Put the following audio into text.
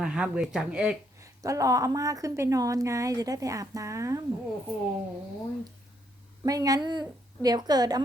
หาเบื่อจังเอก ก็รออาม่าขึ้นไปนอนไง จะได้ไปอาบน้ำ โอ้โห ไม่งั้น เดี๋ยวเกิดอา